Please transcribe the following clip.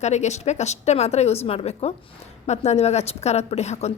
ತರಕಾರಿಗೆ ಎಷ್ಟು ಬೇಕು ಅಷ್ಟೇ ಮಾತ್ರ ಯೂಸ್ ಮಾಡಬೇಕು. ಮತ್ತು ನಾನು ಇವಾಗ ಅಚ್ಚ ಖಾರದ ಪುಡಿ ಹಾಕ್ಕೊತೀನಿ.